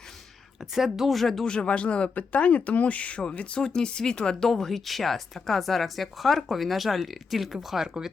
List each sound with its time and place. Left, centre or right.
0.6 s a woman's voice: centre
1.5 s speech: centre
4.4 s a woman's voice: centre